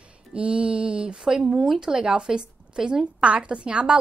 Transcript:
E foi muito legal, fez um impacto, assim, abalou.